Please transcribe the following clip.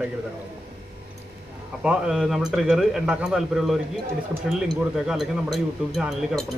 ഉണ്ടാക്കിയെടുത്തേക്കുന്നത്. അപ്പോൾ നമ്മുടെ ട്രിഗർ ഉണ്ടാക്കാൻ താല്പര്യമുള്ളവർക്ക് ഡിസ്ക്രിപ്ഷനിൽ ലിങ്ക് കൊടുത്തേക്കാം, അല്ലെങ്കിൽ നമ്മുടെ യൂട്യൂബ് ചാനലിൽ കിടപ്പുണ്ട്.